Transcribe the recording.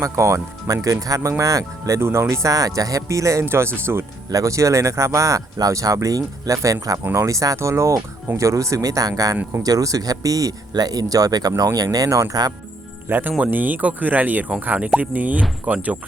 มาก่อน มันเกินคาดมากๆ และดูน้องลิซ่าจะแฮปปี้และ enjoy สุดๆ และก็เชื่อเลยนะครับว่าเหล่าชาว BLINK และแฟนคลับของน้องลิซ่าทั่วโลก คงจะรู้สึกไม่ต่างกัน คงจะรู้สึกแฮปปี้และ enjoy ไปกับน้องอย่างแน่นอนครับ และทั้งหมดนี้ก็คือรายละเอียดของข่าวในคลิปนี้ ก่อนจบ